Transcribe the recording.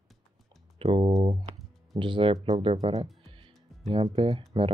तो जैसे आप लोग देख पा रहे हैं यहाँ पे मेरा।